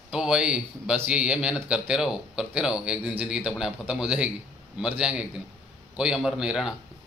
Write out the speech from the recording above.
तो भाई बस यही है, मेहनत करते रहो, करते रहो, एक दिन ज़िंदगी तो अपने आप ख़त्म हो जाएगी, मर जाएंगे एक दिन, कोई अमर नहीं रहना।